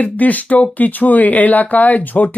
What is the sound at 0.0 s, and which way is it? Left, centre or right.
Speech, left.